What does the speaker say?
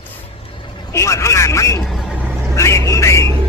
งวดมันหันมันเลขมันได้